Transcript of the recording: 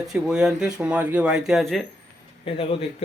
যাচ্ছি বই আনতে। সোমা আজকে বাড়িতে আছে, এ দেখো দেখতে।